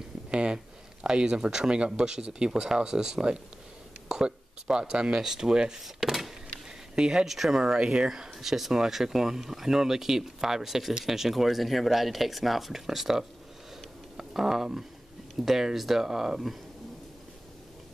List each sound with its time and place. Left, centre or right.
0.3 s speech: right
5.2 s speech: centre
5.5 s speech: right
6.0 s power windows: right
7.0 s speech: right
7.2 s speech: centre
7.6 s speech: right
8.3 s speech: centre